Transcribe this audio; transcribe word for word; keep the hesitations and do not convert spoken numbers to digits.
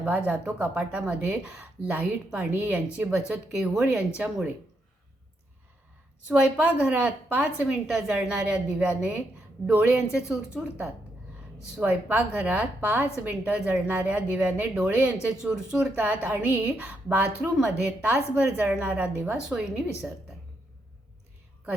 डबा जातो कपाटामध्ये. लाईट, पाणी यांची बचत केवळ यांच्यामुळे. स्वयंपाकघरात पाच मिनटं जळणाऱ्या दिव्याने डोळे यांचे चुरचुरतात. स्वयंपाकघरात पाच मिनटं जळणाऱ्या दिव्याने डोळे यांचे चुरचुरतात आणि बाथरूममध्ये तासभर जळणारा दिवा सोयीने विसरतात.